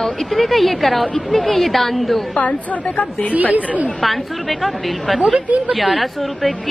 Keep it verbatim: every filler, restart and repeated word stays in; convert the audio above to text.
इतने का ये कराओ, इतने का ये दान दो। पाँच सौ रुपए का बेलपत्र, पाँच सौ रुपए का बेलपत्र, वो भी तीन पत्ती। ग्यारह सौ रुपए की।